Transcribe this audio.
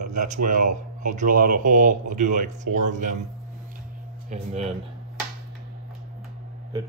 That's where I'll drill out a hole. I'll do like 4 of them, and then it